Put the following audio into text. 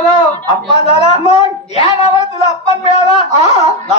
अपमान झाला. मग? या नावाने तुला अपमान मिळाला. हा.